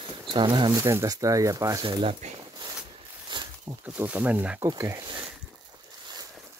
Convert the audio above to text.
Saa nähdä, miten tästä äijä pääsee läpi. Mutta mennään kokeilemaan.